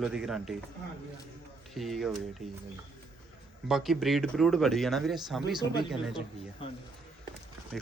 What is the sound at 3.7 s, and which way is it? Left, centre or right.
Speech, centre.